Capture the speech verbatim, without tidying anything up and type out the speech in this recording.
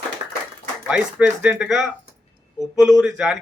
Vice ప్రెసిడెంట్గా ఉప్పులూరి జానకి.